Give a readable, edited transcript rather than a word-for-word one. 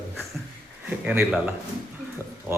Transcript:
ಏನಿಲ್ಲ ಅಲ್ಲ.